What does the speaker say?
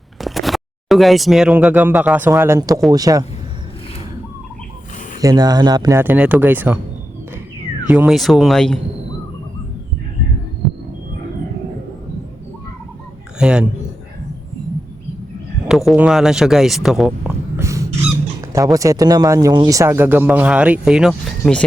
So guys, merong gagamba kaso nga lang tuko siya. Yan, hahanapin natin. Ito guys, oh. Yung may sungay. Ayan. Tuko nga lang siya guys, tuko. Tapos ito naman yung isa, gagambang hari. Ayun oh, may